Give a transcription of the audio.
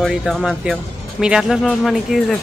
Favorito, Amancio. Mirad los nuevos maniquíes de